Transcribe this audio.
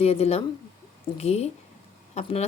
দিয়ে দিলাম ঘি। আপনারা।